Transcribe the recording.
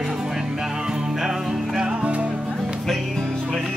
Went down, down, down. Flames went.